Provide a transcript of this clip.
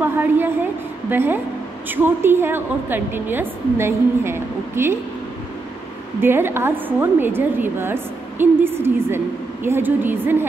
पहाड़ियाँ हैं वह छोटी है और कंटिन्यूअस नहीं है। Okay, there are four major rivers in this region. यह जो रीजन है।